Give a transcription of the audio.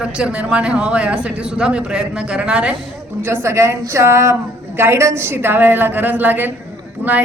Structure निर्माण व्हावं यासाठी सुद्धा मी प्रयत्न करणार आहे. तुमच्या सगळ्यांच्या गायडन्सची त्यावेळेला गरज लागेल. पुन्हा.